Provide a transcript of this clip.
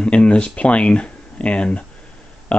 In this plane, and